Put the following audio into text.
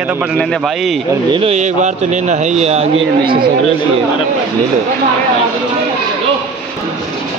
तो बढ़ने दे भाई। ले लो एक बार तो लेना है ये, आगे पीछे सब एक ही है, ले लो।